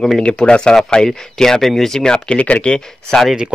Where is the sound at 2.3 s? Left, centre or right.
Left.